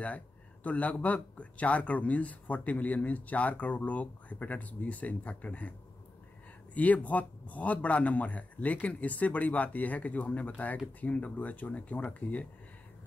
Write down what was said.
जाए तो लगभग 4 crore means 40 million means 4 crore लोग हेपेटाइटिस बी से इन्फेक्टेड हैं। ये बहुत बहुत बड़ा नंबर है। लेकिन इससे बड़ी बात यह है कि जो हमने बताया कि थीम WHO ने क्यों रखी है।